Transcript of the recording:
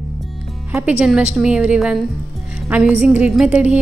Happy Janmashtami everyone. I'm using grid method here.